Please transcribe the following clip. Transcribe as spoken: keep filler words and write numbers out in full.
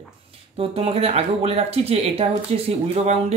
তো তোমাকে আগেও বলে রাখছি যে এটা হচ্ছে সেই উইরো বাউন্ডের।